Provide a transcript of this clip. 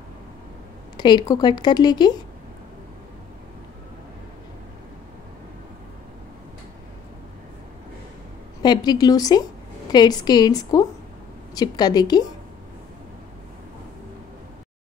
Thread को cut कर लेंगे। फैब्रिक ग्लू से थ्रेड्स के एंड्स को चिपका देंगे।